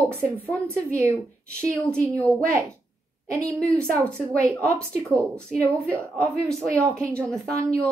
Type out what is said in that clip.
Walks in front of you, shielding your way. And he moves out of the way obstacles. You know, obviously Archangel Nathaniel,